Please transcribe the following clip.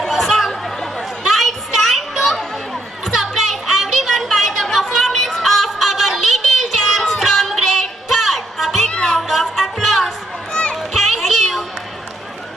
Song. Now it's time to surprise everyone by the performance of our little gems from grade 3rd. A big round of applause. Thank you.